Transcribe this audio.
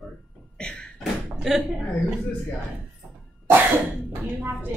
Hey, who's this guy? You have to.